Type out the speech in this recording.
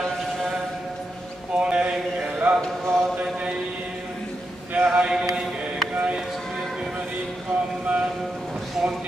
Und der Engel antwortete ihm: Der Heilige Geist wird über dich kommen und